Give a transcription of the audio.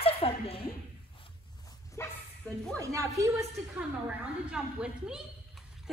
A fun game. Yes, good boy. Now, if he was to come around and jump with me,